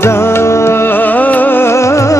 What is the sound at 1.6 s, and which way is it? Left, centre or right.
Music, left.